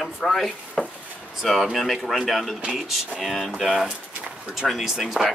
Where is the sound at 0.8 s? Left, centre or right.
Centre.